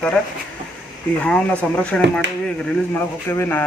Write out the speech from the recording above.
ಈ ಹಾವನ್ನ ಸಂರಕ್ಷಣೆ ಮಾಡೀವಿ, ಈಗ ರಿಲೀಸ್ ಮಾಡಕ್ಕೆ ಹೋಗ್ತೇವಿ. ನಾ.